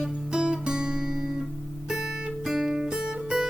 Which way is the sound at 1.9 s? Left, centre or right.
Centre.